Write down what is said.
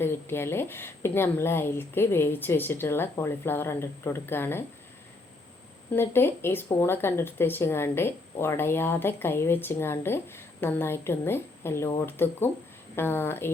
കിട്ടിയാൽ പിന്നെ നമ്മൾ അതിലേക്ക് വേവിച്ച് വെച്ചിട്ടുള്ള കോളിഫ്ലവർ കണ്ടിട്ട് കൊടുക്കുകയാണ്. എന്നിട്ട് ഈ സ്പൂണൊക്കെ കണ്ടെടുത്ത് വെച്ചങ്ങാണ്ട് ഉടയാതെ കൈ വെച്ചങ്ങാണ്ട് നന്നായിട്ടൊന്ന് എല്ലായിടത്തേക്കും ഈ.